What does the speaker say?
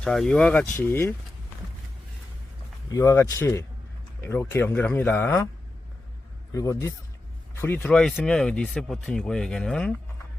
자, 이와 같이 이렇게 연결합니다. 그리고 불이 들어와 있으면 여기 리셋 버튼이고요. 여기는.